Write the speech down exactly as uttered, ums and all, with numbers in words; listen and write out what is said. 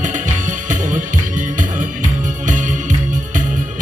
꽃피면 꽃.